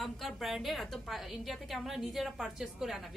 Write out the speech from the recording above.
দামকার ব্র্যান্ডের, একদম ইন্ডিয়া থেকে আমরা নিজেরা পারচেস করে আনা।